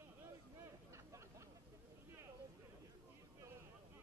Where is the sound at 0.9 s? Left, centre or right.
Right.